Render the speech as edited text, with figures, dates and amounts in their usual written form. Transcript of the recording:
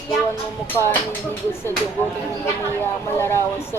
Tuwan mo mukha niligo sa dugo, tumingin niya ang malarawan sa.